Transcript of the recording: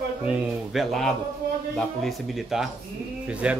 Com o velado da Polícia Militar, fizeram.